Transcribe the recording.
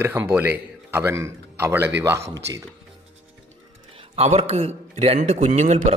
ആഗ്രഹം പോലെ അവൻ അവളെ വിവാഹം ചെയ്തു. അവർക്ക് രണ്ട് കുഞ്ഞുങ്ങൾ പിറന്നു.